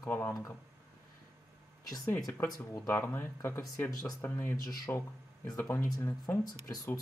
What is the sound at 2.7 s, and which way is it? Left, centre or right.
Speech, left.